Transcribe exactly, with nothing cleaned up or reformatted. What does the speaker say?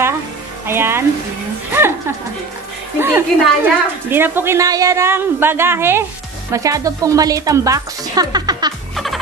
Ayan. Hindi kinaya. Hindi na po kinaya ng bagahe. Masyado pong maliit ang box.